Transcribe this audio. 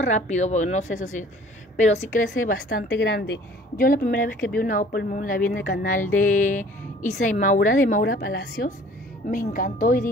Rápido, porque no sé eso sí, pero sí crece bastante grande. Yo la primera vez que vi una Opal Moon la vi en el canal de Isa y Maura, de Maura Palacios. Me encantó y